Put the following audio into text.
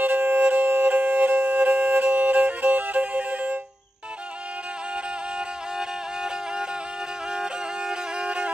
(no speech)